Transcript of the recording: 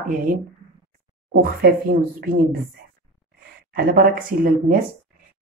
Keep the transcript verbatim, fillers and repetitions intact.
رائعين وخفافين وزوينين بزاف. على بركة الله البنات.